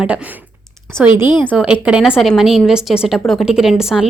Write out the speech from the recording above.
So ఇది ఎక్కడైనా సరే మనీ ఇన్వెస్ట్ చేసేటప్పుడు ఒకటికి రెండు సార్లు.